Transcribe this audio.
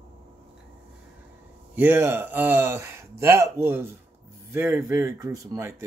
Yeah, that was very, very gruesome right there.